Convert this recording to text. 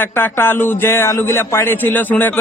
একটা একটা আলু, যে আলুগুলা পাড়ে ছিল শুনে।